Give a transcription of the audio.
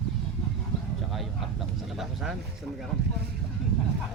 Tsaka yung kanlaon nila. Saan? Saan magkakon?